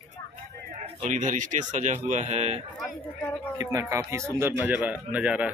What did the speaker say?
और इधर स्टेज सजा हुआ है, कितना काफी सुंदर नजारा।